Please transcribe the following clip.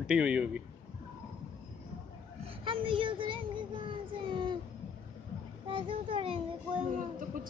उल्टी हुई होगी। हम भी उतरेंगे कहाँ से? कैसे उतरेंगे कोई? तो कुछ।